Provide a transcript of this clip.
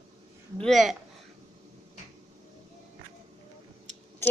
Bleh.